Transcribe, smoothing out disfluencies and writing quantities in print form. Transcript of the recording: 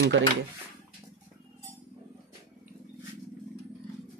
करेंगे।